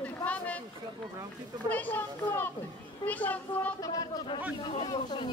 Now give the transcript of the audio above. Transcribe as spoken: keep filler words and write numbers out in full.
Mamy tysiąc złotych. Tysiąc złotych, bardzo prosimy o ogłoszenie.